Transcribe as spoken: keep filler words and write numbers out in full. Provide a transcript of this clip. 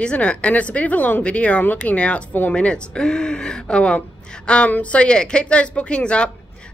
Isn't it? And it's a bit of a long video. I'm looking now, it's four minutes. Oh well. Um, so yeah, keep those bookings up.